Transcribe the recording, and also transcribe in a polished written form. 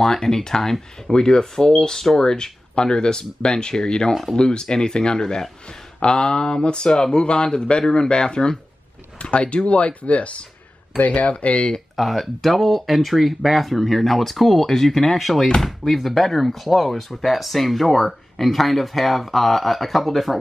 Want anytime. And we do have full storage under this bench here. You don't lose anything under that. Let's move on to the bedroom and bathroom. I do like this. They have a double entry bathroom here. Now what's cool is you can actually leave the bedroom closed with that same door and kind of have a couple different